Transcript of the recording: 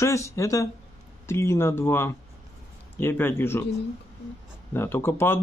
6 это 3 на 2. Я опять вижу. Да, только по